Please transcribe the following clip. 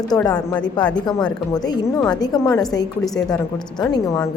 தங்கத்தோட மதிப்பு அதிகமாக இருக்கும்போது இன்னும் அதிகமான செய்கூலி சேதாரம் கொடுத்து தான் நீங்கள் வாங்குவீங்க.